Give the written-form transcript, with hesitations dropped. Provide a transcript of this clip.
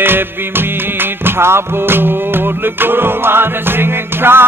भी मीठा बोल। गुरु मान सिंह।